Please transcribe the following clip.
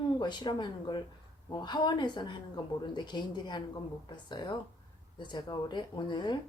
거 실험하는 걸 뭐 하원에서는 하는 건 모르는데 개인들이 하는 건 못 봤어요. 그래서 제가 오늘.